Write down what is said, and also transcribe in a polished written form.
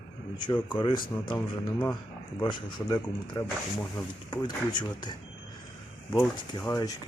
Нічого корисного там вже нема. Хіба що якщо декому треба, то можна повідкручувати болтики, гаєчки.